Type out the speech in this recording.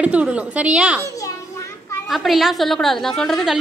எடுத்து விடணும், சரியா? அப்படிலாம் சொல்லக்கூடாது. நான் சொல்கிறது.